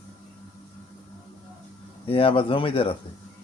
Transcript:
এ আবার জমিদার আছে।